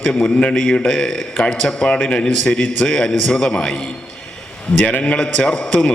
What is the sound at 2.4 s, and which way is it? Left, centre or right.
A man's voice, centre.